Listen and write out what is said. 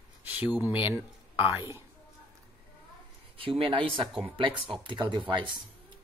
Human eye. Human eye is a complex optical device.